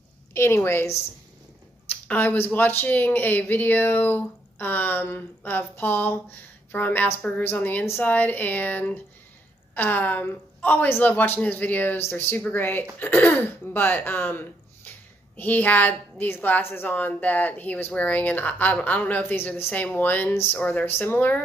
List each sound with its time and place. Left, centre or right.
0.3 s a woman's voice: left
2.0 s a woman's voice: left